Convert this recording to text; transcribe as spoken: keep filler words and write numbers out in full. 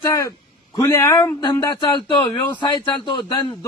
खुलेआम धंदा चालतो, व्यवसाय चालतो. दन.